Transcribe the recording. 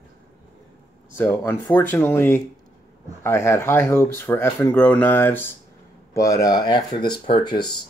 So unfortunately, I had high hopes for Eafengrow knives, but after this purchase,